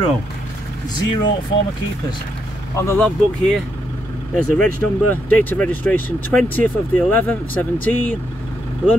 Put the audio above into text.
Zero former keepers. On the logbook here, there's the reg number, date of registration, 20th of the 11th, 17,